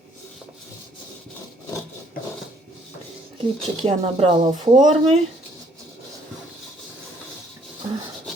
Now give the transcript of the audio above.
Хлібчик я набрала форми.